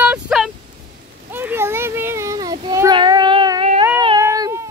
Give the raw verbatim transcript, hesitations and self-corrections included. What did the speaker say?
If you're living in a dream.